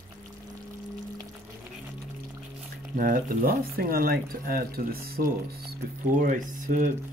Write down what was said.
Now, the last thing I like to add to the sauce before I serve